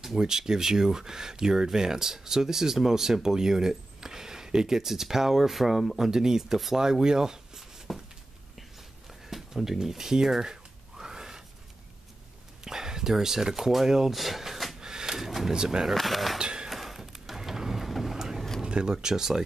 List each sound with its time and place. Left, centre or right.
0.0 s speech: centre
9.3 s a sound: centre
12.6 s speech: centre
14.8 s drawer open or close: centre
15.5 s speech: centre
15.9 s a sound: centre
16.3 s a sound: right
16.6 s vehicle: centre
18.6 s speech: right